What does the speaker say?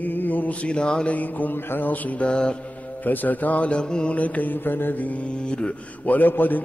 يرسل عليكم حاصبا فستعلمون كيف نذير. ولقد.